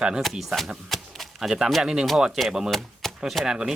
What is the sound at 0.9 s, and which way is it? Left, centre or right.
Door, centre.